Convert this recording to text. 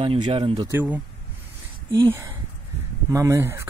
Ziaren do tyłu i mamy w